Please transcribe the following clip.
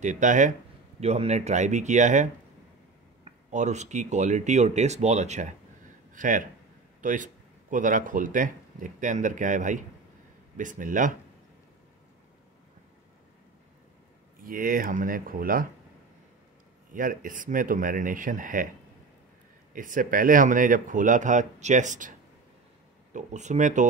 देता है, जो हमने ट्राई भी किया है और उसकी क्वालिटी और टेस्ट बहुत अच्छा है। खैर, तो इसको ज़रा खोलते हैं, देखते हैं अंदर क्या है भाई। बिस्मिल्लाह। ये हमने खोला, यार इसमें तो मैरिनेशन है। इससे पहले हमने जब खोला था चेस्ट, तो उसमें तो